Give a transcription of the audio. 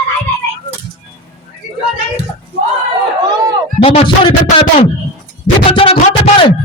মোহাম্মদ শরীফের পায়ে বল, বিপজ্জনক হতে পারে।